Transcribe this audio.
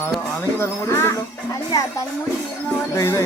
അല്ലെങ്കിൽ തലമുടി ഇല്ലല്ലോ. അല്ല, തലമുടി വീഴുന്ന പോലെ. ഇത്.